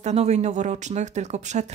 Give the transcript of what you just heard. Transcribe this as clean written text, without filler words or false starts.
Postanowień noworocznych, tylko